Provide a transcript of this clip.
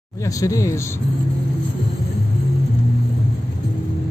Yes, it is.